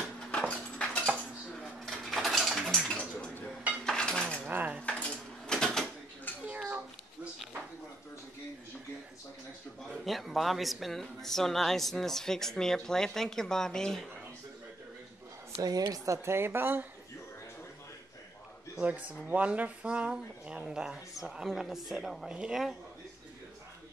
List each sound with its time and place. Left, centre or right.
0.3 s a sound: centre
2.0 s mechanisms: centre
3.8 s cutlery: centre
4.5 s cutlery: right
4.8 s a sound: centre
6.3 s a sound: left
10.0 s speech: centre
15.5 s a woman's voice: right
16.3 s speech: right
18.8 s speech: right